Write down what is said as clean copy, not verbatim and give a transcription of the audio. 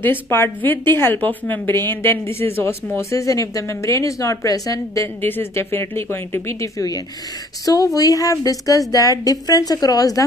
This part with the help of membrane, then this is osmosis, and if the membrane is not present, then this is definitely going to be diffusion. So we have discussed that difference across the